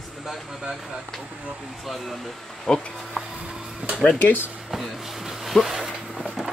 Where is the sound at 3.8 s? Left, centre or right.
Right.